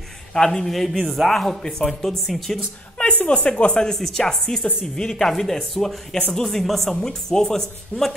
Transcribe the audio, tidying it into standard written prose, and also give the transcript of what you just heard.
É um anime meio bizarro, pessoal, em todos os sentidos. Mas se você gostar de assistir, assista, se vire, que a vida é sua. E essas duas irmãs são muito fofas. Uma